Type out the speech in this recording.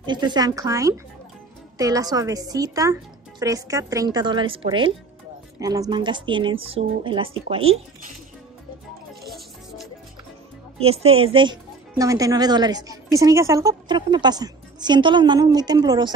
Este es Anne Klein, tela suavecita, fresca, $30 por él. Vean, las mangas tienen su elástico ahí. Y este es de $99. Mis amigas, algo creo que me pasa. Siento las manos muy temblorosas.